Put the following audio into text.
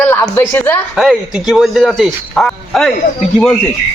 লাভ বেশি যা। এই, তুই কি বলতে যাচ্ছিস? হ্যাঁ? এই, তুই কি বলছিস?